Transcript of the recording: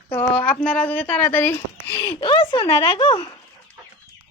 তো আপনারা যদি তাড়াতাড়ি, ও সোনারা গো।